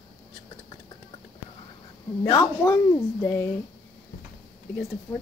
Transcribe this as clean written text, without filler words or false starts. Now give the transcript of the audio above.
Not Wednesday, because the 4th.